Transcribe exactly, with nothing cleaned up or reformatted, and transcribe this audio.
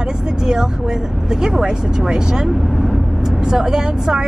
That is the deal with the giveaway situation. So again, sorry.